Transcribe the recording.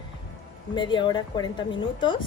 Media hora, 40 minutos.